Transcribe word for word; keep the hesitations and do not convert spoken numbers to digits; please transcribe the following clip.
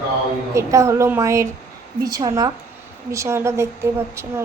এটা হলো মায়ের বিছানা। বিছানাটা দেখতে পাচ্ছেন।